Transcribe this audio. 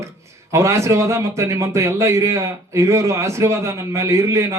ಅವರ ಆಶೀರ್ವಾದ ಮತ್ತೆ ನಿಮ್ಮಂತ ಎಲ್ಲ ಹಿರಿಯರು ಆಶೀರ್ವಾದ ನನ್ನ ಮೇಲೆ ಇರ್ಲಿ.